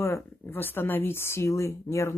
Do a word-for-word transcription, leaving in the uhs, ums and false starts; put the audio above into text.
Восстановить силы нервные.